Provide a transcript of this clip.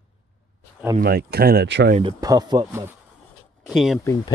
I'm like kind of trying to puff up my camping